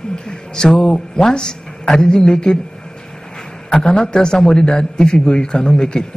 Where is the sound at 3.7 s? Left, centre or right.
Centre.